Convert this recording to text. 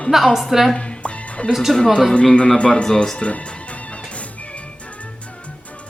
Na ostre. Bez czerwone. To wygląda na bardzo ostre.